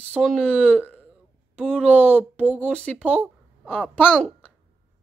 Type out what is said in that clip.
손을 불어보고 싶어? 아, 팡!